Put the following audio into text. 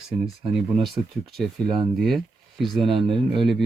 Hani bu nasıl Türkçe filan diye izlenenlerin öyle bir